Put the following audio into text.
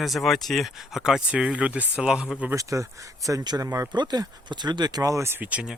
Називають її акацією люди з села. Вибачте, це нічого не маю проти, просто люди, які мало освічені.